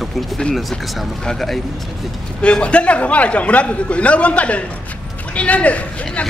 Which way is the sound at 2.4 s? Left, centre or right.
Centre.